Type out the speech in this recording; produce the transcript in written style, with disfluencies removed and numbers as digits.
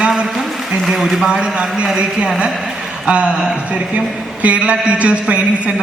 എല്ലാവർക്കും എന്റെ ഒരുപാട് നന്ദി അറിയിക്കുകയാണ്. ശരിക്കും കേരള teachers training centre.